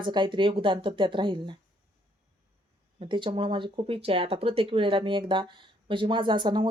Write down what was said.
माझं काहीतरी योगदान तर त्यात राहील ना. मग त्याच्यामुळं माझी खूप इच्छा आहे. आता प्रत्येक वेळेला मी एकदा म्हणजे माझा असा नवस.